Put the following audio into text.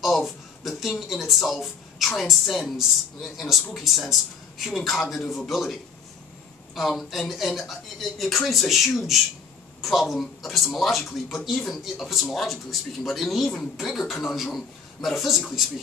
Of the thing in itself transcends, in a spooky sense, human cognitive ability. And it creates a huge problem epistemologically, but even epistemologically speaking, but an even bigger conundrum metaphysically speaking.